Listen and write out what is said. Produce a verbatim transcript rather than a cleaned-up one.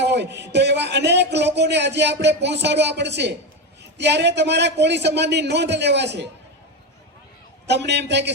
હોય તો એવા અનેક લોકોને આજે આપણે પહોંચાડવા પડશે, ત્યારે તમારા કોળી સમાજની નોંધ લેવાશે. તમને એમ થાય કે.